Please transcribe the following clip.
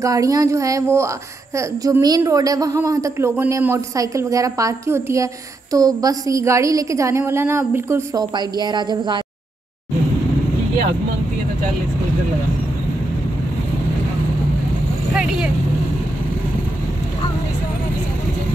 गाड़ियाँ जो है वो जो मेन रोड है वहाँ तक लोगों ने मोटरसाइकिल वगैरह पार्क की होती है, तो बस ये गाड़ी लेके जाने वाला ना बिल्कुल फ्लॉप आइडिया है राजा बाज़ार। ये हक मांगती है तो चल इसको इधर लगा। खड़ी है।